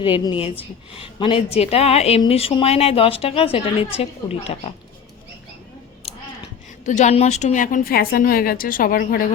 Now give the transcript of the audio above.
Rate নিয়েছে, মানে যেটা এমনি সময় নেয় 10 টাকা, সেটা নিচ্ছে 20 টাকা। তো জন্মাষ্টমী এখন ফ্যাশন হয়ে গেছে সবার ঘরে।